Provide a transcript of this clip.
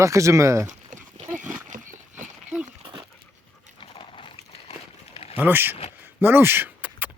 Bırak kızımı. Meloş. Meloş.